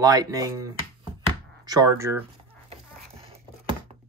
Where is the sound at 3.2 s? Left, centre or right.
Centre.